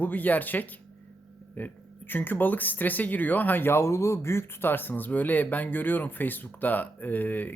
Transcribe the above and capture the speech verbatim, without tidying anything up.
Bu bir gerçek. E, Çünkü balık strese giriyor. Ha, yavruluğu büyük tutarsınız. Böyle ben görüyorum Facebook'ta e,